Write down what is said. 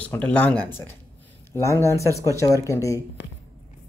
చూసుకుంటే long answer. Long ఆన్సర్స్కి వచ్చేవరకు ఏంటి?